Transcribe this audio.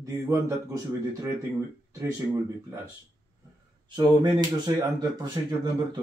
The one that goes with the tracing will be plus. So meaning to say, under procedure number 2,